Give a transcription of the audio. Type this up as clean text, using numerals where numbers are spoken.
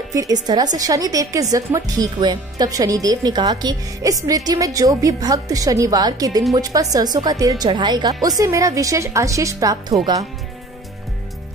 फिर इस तरह से शनिदेव के जख्म ठीक हुए। तब शनिदेव ने कहा कि इस मृत्यु में जो भी भक्त शनिवार के दिन मुझ पर सरसों का तेल चढ़ाएगा उसे मेरा विशेष आशीष प्राप्त होगा।